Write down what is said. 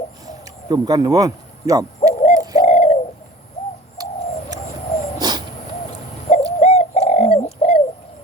จุ่มกันนะเว้ยยอม